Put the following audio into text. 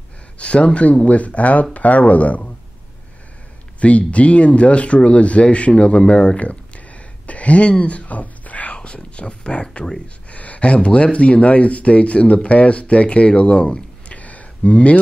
Something without parallel. The deindustrialization of America. Tens of thousands of factories have left the United States in the past decade alone.